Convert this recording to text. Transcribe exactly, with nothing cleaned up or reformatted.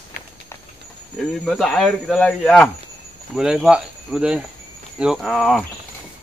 Jadi masak air kita lagi ya. Boleh, Pak, boleh. Yuk. Ah.